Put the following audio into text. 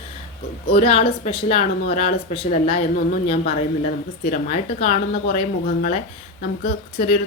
ഒരാൾ സ്പെഷ്യലാണെന്നോ ഒരാൾ സ്പെഷ്യലല്ല എന്നൊന്നും ഞാൻ പറയുന്നില്ല. നമുക്ക് സ്ഥിരമായിട്ട് കാണുന്ന കുറേ മുഖങ്ങളെ നമുക്ക് ചെറിയൊരു